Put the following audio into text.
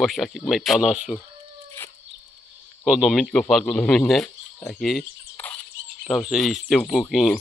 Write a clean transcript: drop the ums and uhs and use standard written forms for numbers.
Mostrar aqui como é que tá o nosso condomínio, que eu falo condomínio, né? Aqui, para vocês terem um pouquinho.